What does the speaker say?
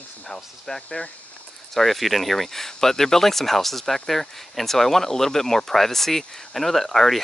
Some houses back there. Sorry if you didn't hear me, but they're building some houses back there, and so I want a little bit more privacy. I know that I already